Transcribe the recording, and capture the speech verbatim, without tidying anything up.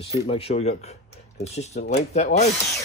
See, make sure we got consistent length that way.